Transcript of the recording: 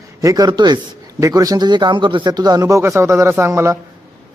हे करतोयस, डेकोरेशनचं जे काम करतोयस, त्यात तुझा अनुभव कसा होता जरा सांग मला.